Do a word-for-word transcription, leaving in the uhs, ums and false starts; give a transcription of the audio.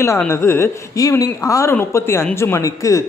ரயிலானது evening ஆறு முப்பத்தி அஞ்சு மணிக்கு.